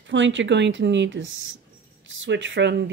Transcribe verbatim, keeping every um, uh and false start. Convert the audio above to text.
Point you're going to need to switch from